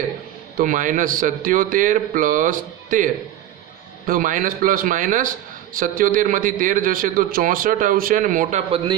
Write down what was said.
તો minus 77 plus 13, તો minus plus minus, 77માંથી 13 જશે તો 64 આવશે અને મોટા પદની.